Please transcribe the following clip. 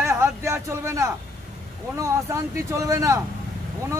হাত দেওয়া চলবে না, কোনো অশান্তি চলবে না, কোনো।